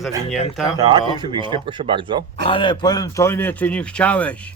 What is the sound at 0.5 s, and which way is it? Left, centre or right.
Speech, centre.